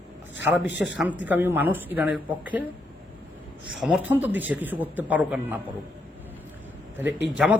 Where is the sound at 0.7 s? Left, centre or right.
Left.